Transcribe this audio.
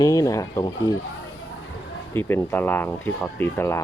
นี้นะฮะตรงที่เป็นตารางที่เขาตีตาราง